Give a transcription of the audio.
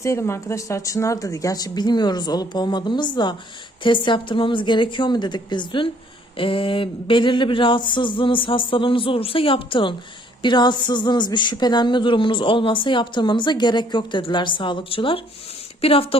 Değilim arkadaşlar. Çınar dedi. Gerçi bilmiyoruz olup olmadığımız da test yaptırmamız gerekiyor mu dedik biz dün. Belirli bir rahatsızlığınız, hastalığınız olursa yaptırın. Bir rahatsızlığınız, bir şüphelenme durumunuz olmazsa yaptırmanıza gerek yok dediler sağlıkçılar. Bir hafta.